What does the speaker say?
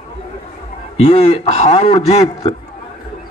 ये हार और जीत।